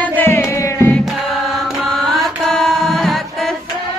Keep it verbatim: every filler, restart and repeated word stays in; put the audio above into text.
देने का माँ का हक।